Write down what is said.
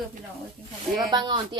พี่น้องเอ้ยกินข้าวแลง Bangun.